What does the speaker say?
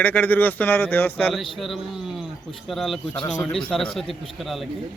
ఎక్కడెక్కడ తిరిగి వస్తున్నారు దేవస్థానం? కాళేశ్వరం పుష్కరాలకు వచ్చినామండి, సరస్వతి పుష్కరాలకి.